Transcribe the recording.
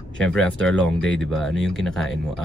Siyempre, after a long day, di ba? Ano yung kinakain mo?